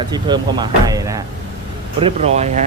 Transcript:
ที่เพิ่มเข้ามาให้นะฮะ เรียบร้อยฮะ